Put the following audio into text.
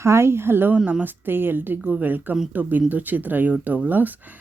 Hi, hello, ನಮಸ್ತೆ ಎಲ್ರಿಗೂ. Welcome to Bindu Chitra YouTube vlogs.